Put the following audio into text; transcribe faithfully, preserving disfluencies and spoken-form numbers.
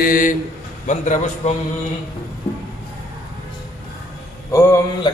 மந்திரபுஷ்பம். ஓம்.